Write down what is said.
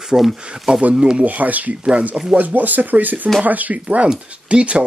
From other normal high street brands. Otherwise, what separates it from a high street brand? Detail.